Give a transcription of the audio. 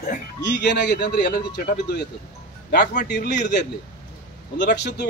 ಈಗ ಏನಾಗಿದೆ ಅಂದ್ರೆ ಎಲ್ಲರಿಗೂ ಚಟ ಬಿದ್ದು ಹೋಗೈತದು. ಡಾಕ್ಯುಮೆಂಟ್ ಇರಲಿ ಇರದೇ ಇರಲಿ, 1 ಲಕ್ಷದ್ದು.